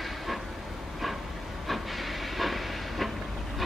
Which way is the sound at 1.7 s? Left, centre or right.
Centre.